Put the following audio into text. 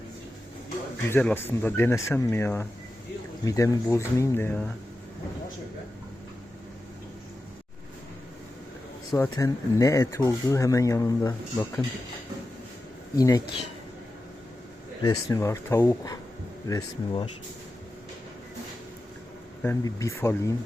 Güzel aslında, denesem mi ya? Midemi bozmayayım da ya. Zaten ne et olduğu hemen yanında. Bakın, inek resmi var, tavuk resmi var. Ben bir beef alayım.